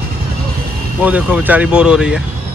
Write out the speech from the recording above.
वो देखो बेचारी बोर हो रही है।